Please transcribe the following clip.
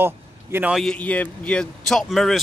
You know, your top mirrors.